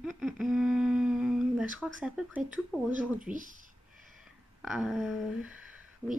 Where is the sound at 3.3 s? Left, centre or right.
Centre.